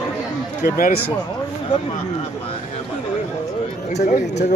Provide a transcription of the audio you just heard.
Good medicine. Took